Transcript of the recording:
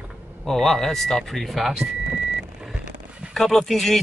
Oh wow, that stopped pretty fast. A couple of things you need